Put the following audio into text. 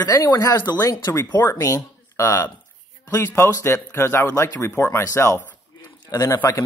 If anyone has the link to report me, please post it, because I would like to report myself. And then if I can